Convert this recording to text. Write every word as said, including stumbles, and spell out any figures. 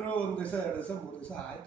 ಒಂದು ದಿವಸ, ಎರಡು ದಿವಸ, ಮೂರು ದಿವಸ ಆಯ್ತು.